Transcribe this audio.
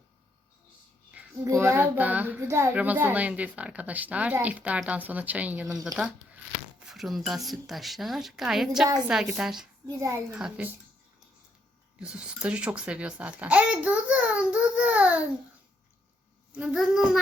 Bu arada Güzel bence, güzel, güzel. Ramazan ayındayız arkadaşlar. Güzel. İftardan sonra çayın yanında da fırında sütlaçlar. Gayet çok güzel gider. Güzel. Hafif. Yusuf sütlacı çok seviyor zaten. Evet, tutun tutun. Tutun.